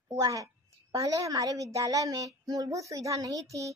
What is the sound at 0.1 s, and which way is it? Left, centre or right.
A woman's voice, right.